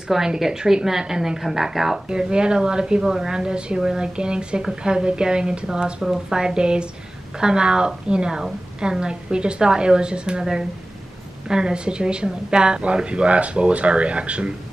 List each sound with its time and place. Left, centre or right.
0.1 s a woman's voice: centre
2.0 s a woman's voice: right
11.4 s a woman's voice: centre